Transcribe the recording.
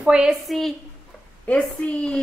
Foi esse